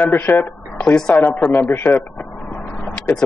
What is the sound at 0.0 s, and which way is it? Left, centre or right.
Speech, left.